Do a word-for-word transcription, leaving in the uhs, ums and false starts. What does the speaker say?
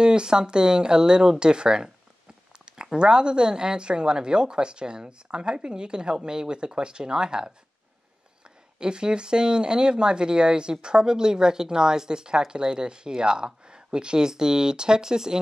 Do something a little different. Rather than answering one of your questions, I'm hoping you can help me with a question I have. If you've seen any of my videos, you probably recognize this calculator here, which is the Texas